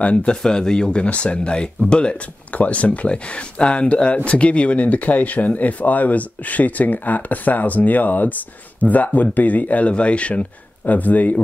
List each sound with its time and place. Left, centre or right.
0.0 s speech: left
0.4 s speech: centre; by 11.4 s left